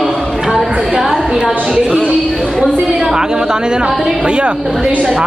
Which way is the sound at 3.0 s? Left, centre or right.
Right.